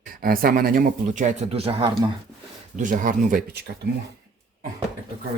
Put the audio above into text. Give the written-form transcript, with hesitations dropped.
Саме на ньому виходить дуже гарно випічка. Тому, о, як то кажуть,